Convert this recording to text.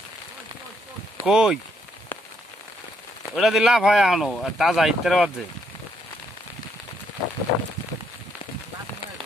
কই ওটা দিয়ে লাভ হয় এখনো, আর তাজা ইত্যার বাদে।